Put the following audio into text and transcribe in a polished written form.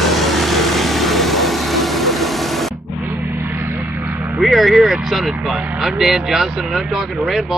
We are here at Sun and Fun. I'm Dan Johnson, and I'm talking to Rand.